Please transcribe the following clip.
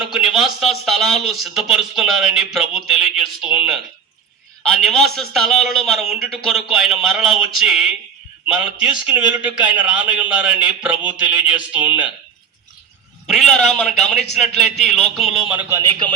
మనకు నివాస స్థలాలు సిద్ధపరుస్తున్నారని ప్రభు తెలియజేస్తూ ఉన్నారు. ఆ నివాస స్థలాలలో మనం ఉండుట కొరకు ఆయన మరలా వచ్చి మనం తీసుకుని వెళ్ళుటకు ఆయన రానై ఉన్నారని ప్రభు తెలియజేస్తూ ఉన్నారు. ప్రియులారా, మనం గమనించినట్లయితే ఈ లోకంలో మనకు అనేక.